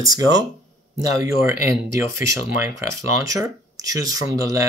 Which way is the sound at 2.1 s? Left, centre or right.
Centre.